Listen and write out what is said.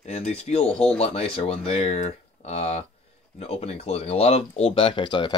And these feel a whole lot nicer when they're open and closing. A lot of old backpacks that I've